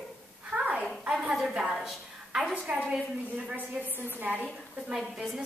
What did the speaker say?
Hi, I'm Heather Balish. I just graduated from the University of Cincinnati with my business